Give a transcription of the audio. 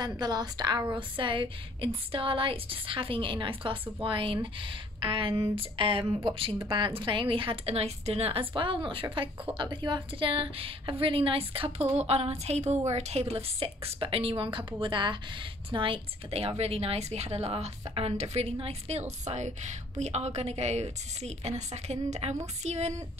Spent the last hour or so in Starlights just having a nice glass of wine and watching the band playing. We had a nice dinner as well. Not sure if I caught up with you after dinner. A really nice couple on our table. We're a table of six, but only one couple were there tonight, but they are really nice. We had a laugh and a really nice meal. So we are going to go to sleep in a second and we'll see you in